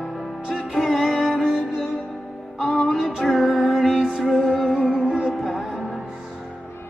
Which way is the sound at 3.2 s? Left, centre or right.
Centre.